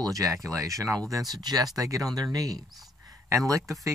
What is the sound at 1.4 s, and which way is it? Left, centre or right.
Speech, right.